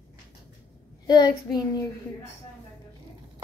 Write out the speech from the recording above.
He likes being near groups.